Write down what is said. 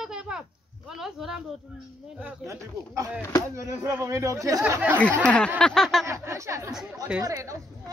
Ipapo vanhu vazoramba kuti munoenda kuchechi. Vanozoramba munoenda kuchechi.